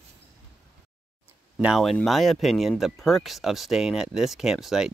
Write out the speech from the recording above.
Now, in my opinion, the perks of staying at this campsite